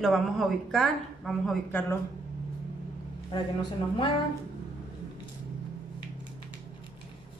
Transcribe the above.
Lo vamos a ubicar, vamos a ubicarlo para que no se nos mueva.